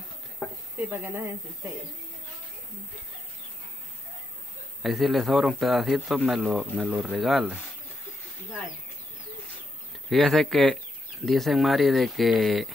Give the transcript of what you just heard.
Sí, para que no se ensucie. Ahí si le sobra un pedacito, me lo regala. Vaya. Fíjese que dicen, Mari, de que